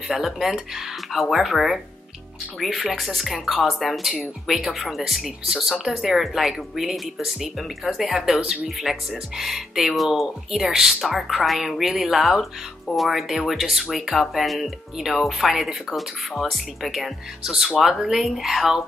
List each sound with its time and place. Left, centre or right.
0.1 s speech: centre
4.1 s speech: centre
4.7 s speech: centre